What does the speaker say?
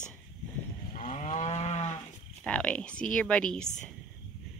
That way. See your buddies.